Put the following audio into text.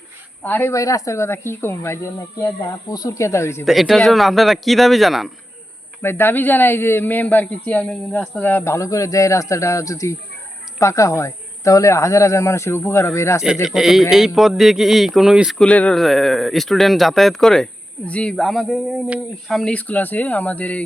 আরে ভাই, রাস্তার কথা কি কম ভাই, যে না কেদা, প্রচুর কেদা হয়েছে। তো এটার জন্য আপনারা কি দাবি জানান? ভাই, দাবি জানাই যে মেম্বার কি চেয়ারম্যান রাস্তাটা ভালো করে দেয়। রাস্তাটা যদি পাকা হয় তাহলে হাজার হাজার মানুষের উপকার হবে এই রাস্তা দিয়ে কত এই পথ দিয়ে কি কোনো স্কুলের স্টুডেন্ট যাতায়াত করে? জি, আমাদের এখানে সামনে স্কুল আছে আমাদের এই।